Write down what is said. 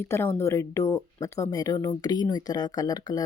ಈ ಥರ ಒಂದು ರೆಡ್ಡು ಅಥವಾ ಮೆರೂನು, ಗ್ರೀನು, ಈ ಥರ ಕಲರ್ ಕಲರ್.